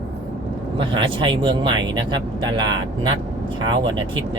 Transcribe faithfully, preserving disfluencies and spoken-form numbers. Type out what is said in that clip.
มหาชัยเมืองใหม่นะครับ ตลาดนัดเช้าวันอาทิตย์